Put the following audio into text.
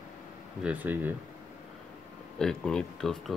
जैसे ये एक मिनट दोस्तों।